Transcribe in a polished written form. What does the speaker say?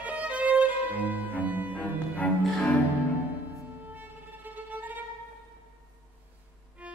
(no speech)